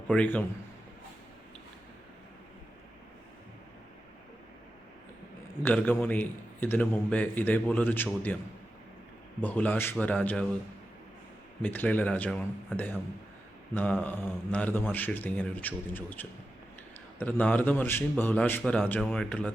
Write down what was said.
അപ്പോഴേക്കും ഗർഗമുനി ഇതിനു മുമ്പേ ഇതേപോലൊരു ചോദ്യം ബഹുലാശ്വ രാജാവ്, മിഥിലയിലെ രാജാവാണ് അദ്ദേഹം, നാരദ മഹർഷിയുടെ ഇങ്ങനെ ഒരു ചോദ്യം ചോദിച്ചിരുന്നു. അന്നേരം നാരദ മഹർഷിയും ബഹുലാശ്വ രാജാവുമായിട്ടുള്ള